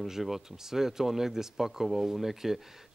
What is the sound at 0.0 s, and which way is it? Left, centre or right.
Speech, centre.